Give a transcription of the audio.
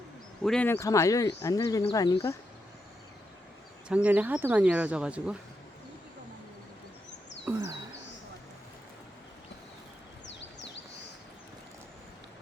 올해는 감 안 열리는 거 아닌가? 작년에 하도 많이 열어줘가지고.